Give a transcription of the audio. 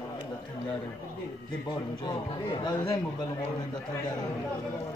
A tagliare. Che buono, cioè. Dai sempre un bello movimento a tagliare.